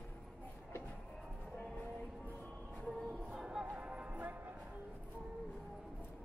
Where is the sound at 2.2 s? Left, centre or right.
Left.